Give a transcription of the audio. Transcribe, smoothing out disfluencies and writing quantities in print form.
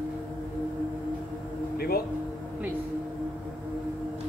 Libo. Please.